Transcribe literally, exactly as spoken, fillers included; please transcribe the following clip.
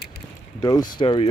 Those stereo.